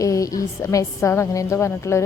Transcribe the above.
മെസ്സ അങ്ങനെ എന്തോ പറഞ്ഞിട്ടുള്ളൊരു.